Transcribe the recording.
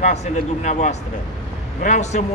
Casele dumneavoastră. Vreau să